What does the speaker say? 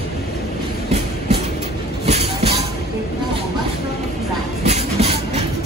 また、列車をお待ちの時は。